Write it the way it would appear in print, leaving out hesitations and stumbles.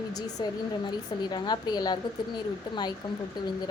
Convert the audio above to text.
விஜய் சரின்ற மாதிரி சொல்லிடுறாங்க. அப்புறம் எல்லாருக்கும் திருநீர் விட்டு மயக்கம் போட்டு விழுந்துறாங்க.